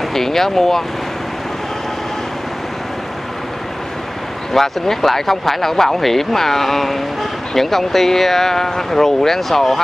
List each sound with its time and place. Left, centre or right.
0.1 s speech: centre
4.6 s speech: centre